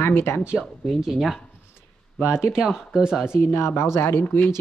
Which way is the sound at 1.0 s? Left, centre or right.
Centre.